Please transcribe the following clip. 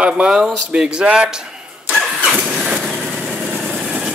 Miles to be exact.